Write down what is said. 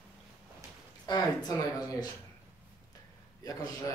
A i co najważniejsze, jako że